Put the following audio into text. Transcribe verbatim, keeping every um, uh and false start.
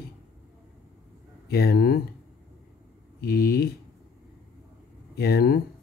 N E N.